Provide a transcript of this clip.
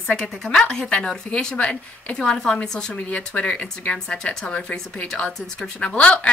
The second they come out, hit that notification button. If you want to follow me on social media, Twitter, Instagram, Snapchat, Tumblr, Facebook page, all it's in the description down below.